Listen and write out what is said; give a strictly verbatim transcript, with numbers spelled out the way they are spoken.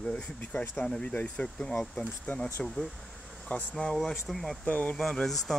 Birkaç tane vidayı söktüm, alttan üstten açıldı. Kasnağa ulaştım. Hatta oradan rezistans.